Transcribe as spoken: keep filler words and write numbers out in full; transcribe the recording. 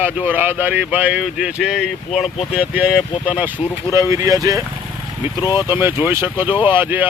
જો રાહદારી ભાઈ જે છે એ પણ પોતે અત્યારે પોતાના સૂર પુરાવી રહ્યા છે. મિત્રો, તમે જોઈ શકો છો આજે.